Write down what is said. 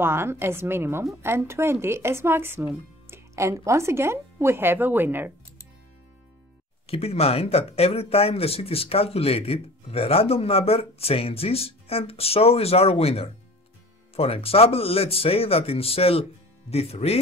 1 as minimum and 20 as maximum. And once again, we have a winner. Keep in mind that every time the sheet is calculated, the random number changes and so is our winner. For example, let's say that in cell D3